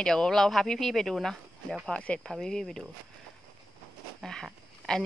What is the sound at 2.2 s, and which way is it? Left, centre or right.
Speech, centre.